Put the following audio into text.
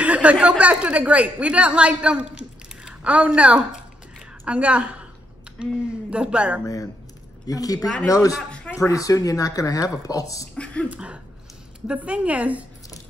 Go back to the grape. We didn't like them. Oh no. I'm gonna. That's better. Oh man. You keep eating those, pretty soon you're not going to have a pulse. The thing is,